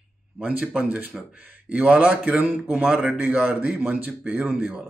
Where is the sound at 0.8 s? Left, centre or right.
Right.